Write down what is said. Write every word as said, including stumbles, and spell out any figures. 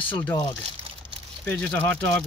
Whistle dog. It's just a hot dog.